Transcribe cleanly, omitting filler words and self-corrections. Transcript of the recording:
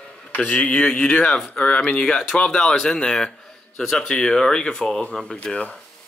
Because you do have, or I mean, you got $12 in there, so it's up to you, or you can fold, no big deal.